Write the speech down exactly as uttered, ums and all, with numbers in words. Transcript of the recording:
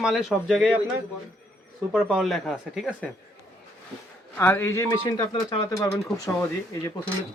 মালের সব জায়গায় আপনার সুপার পাওয়ার লেখা আছে, ঠিক আছে। আর এই যে মেশিনটা আপনারা চালাতে পারবেন খুব সহজেই। এই যে প্রথমে।